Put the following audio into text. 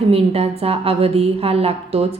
मिनिटांचा अवधी हा लागतोच.